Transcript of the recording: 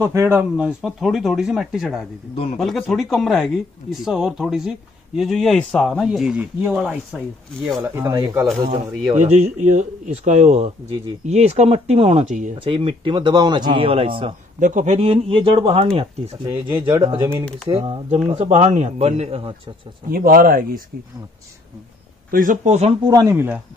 तो फिर हमने इसमें थोड़ी थोड़ी सी मिट्टी चढ़ा दी थी दोनों, बल्कि थोड़ी कम रहेगी इससे, और थोड़ी सी ये जो ये हिस्सा है ना, ये वाला हिस्सा, ये वाला इतना, ये काला सा चमक ये वाला, ये जो ये इसका ये जी जी, ये इसका मिट्टी में होना चाहिए। अच्छा, ये मिट्टी में दबा होना चाहिए ये वाला हिस्सा। देखो फिर ये जड़ बाहर नहीं आती इसकी। अच्छा, ये जड़ जमीन से, जमीन से बाहर नहीं आती। अच्छा अच्छा अच्छा, ये बाहर आएगी इसकी। अच्छा, तो इसे पोषण पूरा नहीं मिला।